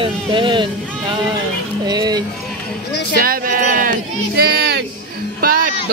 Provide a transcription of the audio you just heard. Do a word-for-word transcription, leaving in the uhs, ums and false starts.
Ten, nine, eight, seven, six, five.